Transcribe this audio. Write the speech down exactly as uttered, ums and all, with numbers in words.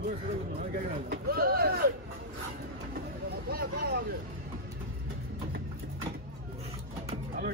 கேட்குறாங்க.